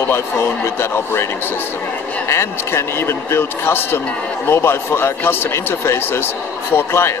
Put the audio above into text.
Mobile phone with that operating system, and can even build custom interfaces for clients.